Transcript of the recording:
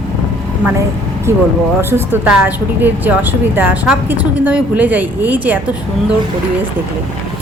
মানে কি বলবো, অসুস্থতা, শরীরের যে অসুবিধা, সব কিছু কিন্তু আমি ভুলে যাই এই যে এত সুন্দর পরিবেশ দেখলে।